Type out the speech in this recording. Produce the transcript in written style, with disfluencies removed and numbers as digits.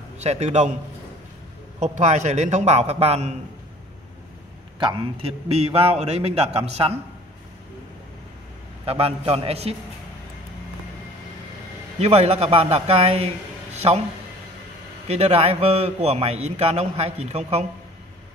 Sẽ tự động hộp thoại sẽ lên thông báo các bạn cắm thiết bị vào. Ở đây mình đã cắm sẵn. Các bạn chọn Exit. Như vậy là các bạn đã cài xong cái driver của máy in Canon 2900.